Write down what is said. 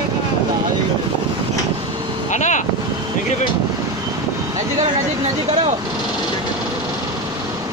అన్నా. नजीक करो, नजीक नजीक करो।